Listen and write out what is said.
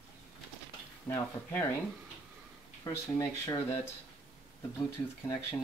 Now for pairing, first we make sure that the Bluetooth connection